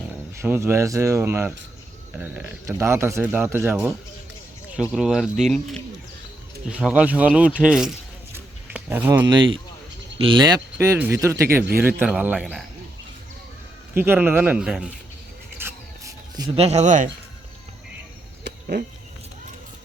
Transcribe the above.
সবুজ ভাই আছে, ওনার একটা দাওয়াত আছে, দাওয়াতে যাব শুক্রবার দিন। সকাল সকাল উঠে এখন এই ল্যাপের ভিতর থেকে বের হইতে আর ভালো লাগে না। কী কারণে জানেন? দেন কিছু দেখা যায়? হ্যাঁ?